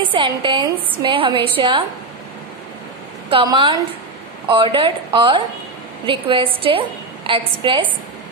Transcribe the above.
Sentence में हमेशा command, order और रिक्वेस्ट एक्सप्रेस।